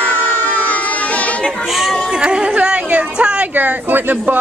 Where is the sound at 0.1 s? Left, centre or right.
Left.